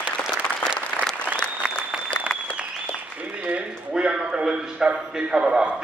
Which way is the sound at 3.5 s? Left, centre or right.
Right.